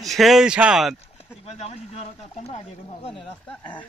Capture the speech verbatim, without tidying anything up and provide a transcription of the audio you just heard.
সেই স্বাদ।